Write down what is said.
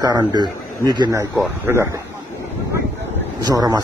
42 ñuy génne ay corps. Regardez, ils ont ramassé.